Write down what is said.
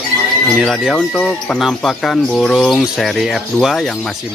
Inilah dia untuk penampakan burung seri F2 yang masih